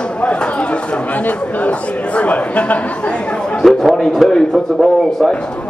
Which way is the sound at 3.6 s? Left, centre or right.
Centre.